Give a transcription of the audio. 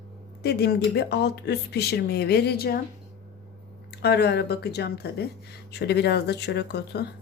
Dediğim gibi alt üst pişirmeye vereceğim. Ara ara bakacağım tabi. Şöyle biraz da çörek otu.